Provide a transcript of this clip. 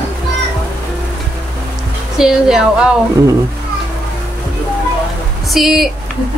Sino si Aw Aw? Mm. Si...